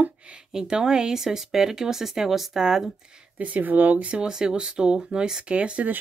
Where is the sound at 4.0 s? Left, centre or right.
Right.